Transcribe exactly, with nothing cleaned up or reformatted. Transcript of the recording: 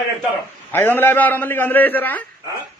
ఐదు వందల యాభై ఆరు వందలు నీకు అందులో వేసారా?